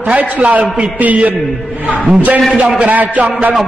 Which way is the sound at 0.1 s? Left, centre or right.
Right.